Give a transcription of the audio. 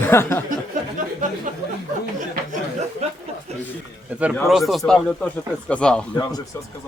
Я тепер просто ставлю те, що ти сказав. Я вже все сказав.